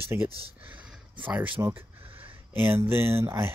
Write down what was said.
Think it's fire smoke. And then I